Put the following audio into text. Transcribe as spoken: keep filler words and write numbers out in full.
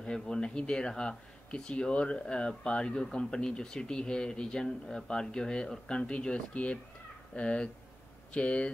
है वो नहीं दे रहा। किसी और पार्गियो कंपनी जो सिटी है, रीजन पार्गियो है और कंट्री जो इसकी है। चेज।